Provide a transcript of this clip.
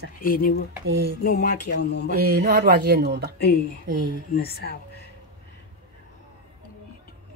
Ĩĩ, nĩw'o. Ĩĩ. Nũmwakĩa nyũmba. Ĩĩ, no atwakie nyũmba. Ĩĩ. Ĩĩ. Nĩ sawa.